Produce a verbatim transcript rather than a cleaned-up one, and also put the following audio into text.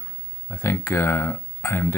I think uh, I am.